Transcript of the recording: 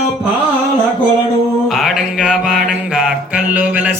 పాలకొలను. ఆడంగా పాడంగా అక్కల్లో వెలసి.